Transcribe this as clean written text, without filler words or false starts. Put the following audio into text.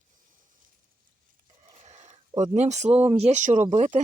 Одним словом, є що робити.